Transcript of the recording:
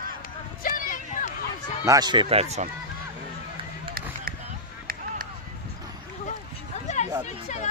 Másfél perc van.